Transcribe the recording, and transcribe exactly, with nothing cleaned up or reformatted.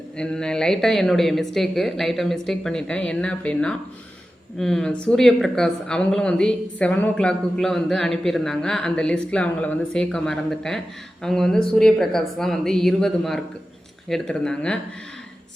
என்ன லைட்டாக என்னுடைய மிஸ்டேக்கு, லைட்டாக மிஸ்டேக் பண்ணிட்டேன். என்ன அப்படின்னா, சூரிய பிரகாஷ் அவங்களும் வந்து செவன் ஓ கிளாக்குள்ளே வந்து அனுப்பியிருந்தாங்க. அந்த லிஸ்ட்டில் அவங்கள வந்து சேர்க்க மறந்துட்டேன். அவங்க வந்து சூரிய பிரகாஷ் தான் வந்து இருபது மார்க் எடுத்திருந்தாங்க.